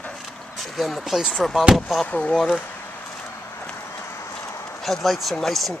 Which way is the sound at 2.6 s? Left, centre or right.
Left.